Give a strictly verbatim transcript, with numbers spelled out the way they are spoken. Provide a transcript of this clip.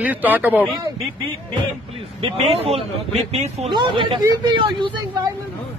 Please talk about. Be, be, be, be, be peaceful. Be peaceful. We can- No, then B P, you're using violence.